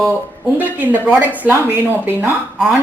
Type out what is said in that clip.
உங்களுக்கு இந்த ப்ராடக்ட்ஸ்லாம் வேணும் அப்படின்னா.